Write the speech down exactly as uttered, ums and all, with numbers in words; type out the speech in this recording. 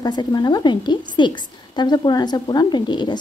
পাঁচে কিমান হ'ব? Twenty six. তাৰপিছত পূৰণ আছে পূৰণ, টুৱেণ্টি এইট আছে।